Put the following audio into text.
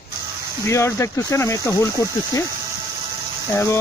Viewers দেখতেছেন আমি একটা হোল করতেছি এবং।